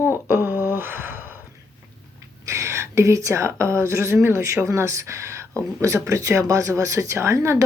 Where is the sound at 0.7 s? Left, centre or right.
Right.